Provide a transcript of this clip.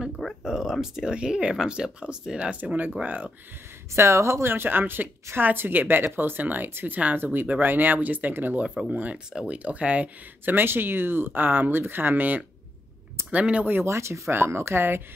To grow. I'm still here. If I'm still posting, I still want to grow. So hopefully I'm try to get back to posting like 2 times a week. But right now we're just thanking the Lord for once a week. Okay. So make sure you leave a comment. Let me know where you're watching from. Okay.